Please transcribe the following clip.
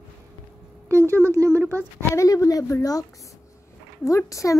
Tension मत लो, मेरे पास available है ब्लॉक्स, वुड्स है।